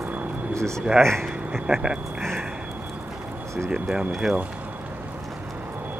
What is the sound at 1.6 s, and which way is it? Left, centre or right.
Speech, centre.